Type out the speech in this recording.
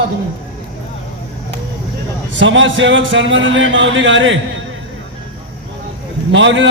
समाजसेवक सन्माननीय माऊली घारे, माऊली.